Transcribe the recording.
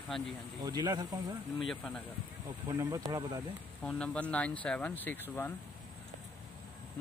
हाँ जी, हाँ जी। और जिला सर कौन सा? मुजफ्फरनगर। और फ़ोन नंबर थोड़ा बता दें। Phone number 9761।